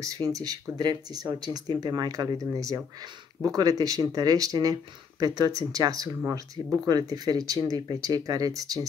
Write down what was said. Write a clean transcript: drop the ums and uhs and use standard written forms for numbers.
Sfinții și cu drepții să o cinstim pe Maica lui Dumnezeu. Bucură-te și întărește-ne pe toți în ceasul morții. Bucură-te fericindu-i pe cei care îți cinstesc.